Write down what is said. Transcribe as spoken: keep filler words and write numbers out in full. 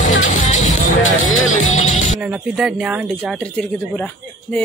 ನನ್ನ ಪಿದಡ್ನೆ ಆಂಡ್ ಜಾತ್ರೆ ತಿರುಗುದು ಪೂರ.